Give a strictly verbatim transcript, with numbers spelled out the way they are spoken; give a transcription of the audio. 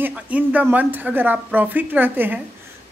In the month अगर आप profit रहते हैं।